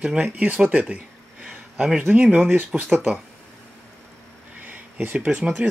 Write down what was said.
И с вот этой. А между ними он есть пустота. Если присмотреться,